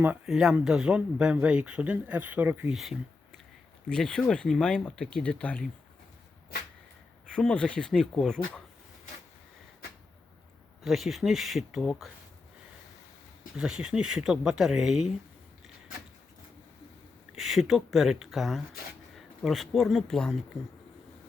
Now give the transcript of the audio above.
Лямбда-зонд BMW X1 F48. Для цього знімаємо такі деталі. Шумозахисний кожух, захисний щиток, захисний щиток батареї, щиток передка, розпорну планку.